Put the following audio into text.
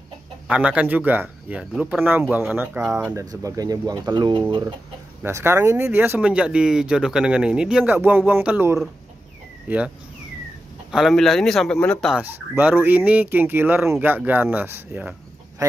Anakan juga ya, dulu pernah buang anakan dan sebagainya, buang telur. Nah sekarang ini dia semenjak dijodohkan dengan ini, dia nggak buang-buang telur ya. Alhamdulillah ini sampai menetas. Baru ini King Killer nggak ganas ya. Saya